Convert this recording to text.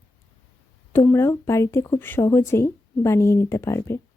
তোমরাও বাড়িতে খুব সহজেই বানিয়ে নিতে পারবে।